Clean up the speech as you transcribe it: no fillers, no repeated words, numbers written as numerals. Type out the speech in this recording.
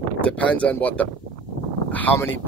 Depends on how many